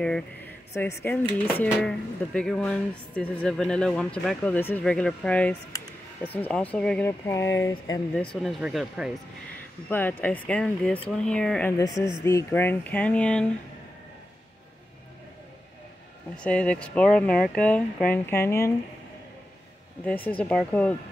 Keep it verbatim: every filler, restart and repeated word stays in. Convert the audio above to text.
Here. So I scanned these here, the bigger ones. This is a vanilla warm tobacco. This is regular price. This one's also regular price, and this one is regular price. But I scanned this one here, and this is the Grand Canyon. It says Explore America, Grand Canyon. This is the barcode.